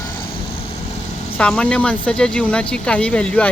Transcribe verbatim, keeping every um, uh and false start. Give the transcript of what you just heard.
सामान्य माणसाच्या जीवनाची काही व्हॅल्यू आहे.